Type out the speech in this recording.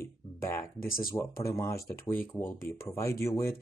Back. This is what pretty much the tweak will be provide you with.